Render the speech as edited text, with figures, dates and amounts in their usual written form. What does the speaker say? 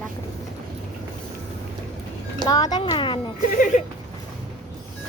รอตั้งนานน่ะ